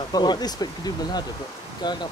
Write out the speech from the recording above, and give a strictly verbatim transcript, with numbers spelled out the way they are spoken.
But like this bit you can do with the ladder, but going up.